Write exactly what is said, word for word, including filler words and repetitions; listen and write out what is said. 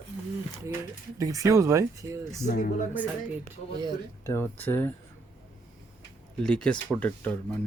এটা কি ফিউজ ভাই? Fuse circuit. এটা হচ্ছে লিকেজ প্রোটেক্টর, মানে।